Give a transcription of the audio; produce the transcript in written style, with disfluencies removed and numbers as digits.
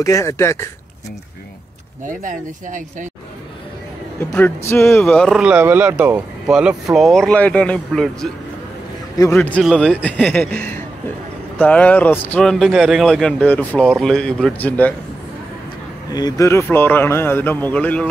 Okay, attack. ഈ bridge വേറൊരു ലെവലാട്ടോ. പല ഫ്ലോറിലായിട്ടാണ് ഈ ബ്രിഡ്ജ് ഉള്ളത്. താഴെ റെസ്റ്റോറൻറ്റും കാര്യങ്ങളൊക്കെ ഉണ്ട് ഒരു ഫ്ലോറിൽ ഈ ബ്രിഡ്ജിന്റെ. ഇതൊരു ഫ്ലോറാണ്, അതിന്റെ മുകളിലുള്ള.